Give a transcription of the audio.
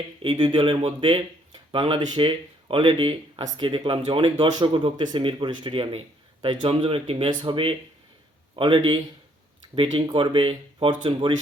এই দুই দলের মধ্যে। বাংলাদেশে অলরেডি আজকে দেখলাম যে অনেক দর্শকও ঢুকতেছে মিরপুর স্টেডিয়ামে, তাই জমজমের একটি ম্যাচ হবে। অলরেডি ব্যাটিং করবে ফরচুন।